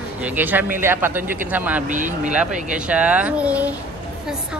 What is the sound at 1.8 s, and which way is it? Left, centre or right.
Speech, right.